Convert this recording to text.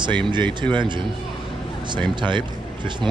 Same J2 engine, same type, just